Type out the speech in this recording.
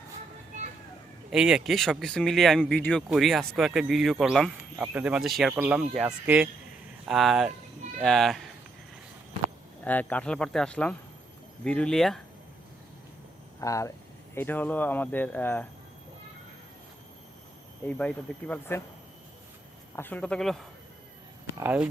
এই একই সব কিছু মিলিয়ে আমি ভিডিও করি। আজকেও একটা ভিডিও করলাম, আপনাদের মাঝে শেয়ার করলাম যে আজকে আর কাঁঠাল পাড়তে আসলাম বিরুলিয়া। আর এটা হলো আমাদের এই বাড়িটা দেখতে পাচ্ছেন। আসল কথাগুলো আর ওই।